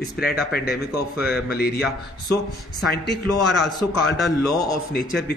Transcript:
Spread a pandemic of malaria. So scientific law are also called a law of nature.